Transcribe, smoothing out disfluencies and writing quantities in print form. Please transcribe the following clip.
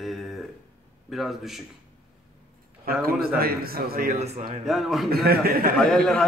Biraz düşük. Yani o nedenle. Hakkımızda hayırlısı o zaman. Hayırlısı aynen. Yani o nedenle hayaller.